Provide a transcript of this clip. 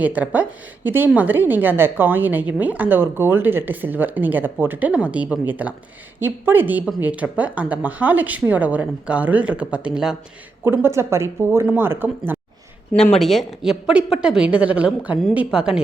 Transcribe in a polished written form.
ஏற்றுறப்ப இதே மாதிரி நீங்கள் அந்த காயினையுமே அந்த ஒரு கோல்டு இல்லாட்டி சில்வர் நீங்கள் அதை போட்டுட்டு நம்ம தீபம் ஏற்றலாம். இப்படி தீபம் ஏற்றப்ப அந்த மகாலட்சுமியோட ஒரு நமக்கு அருள் இருக்குது பார்த்தீங்களா, குடும்பத்தில் பரிபூர்ணமாக இருக்கும். நம்முடைய எப்படிப்பட்ட வேண்டுதல்களும் கண்டிப்பாக.